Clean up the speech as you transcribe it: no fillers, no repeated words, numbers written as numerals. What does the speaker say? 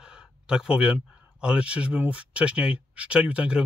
Tak powiem, ale czyżby mu wcześniej szczelił ten kręgosłup?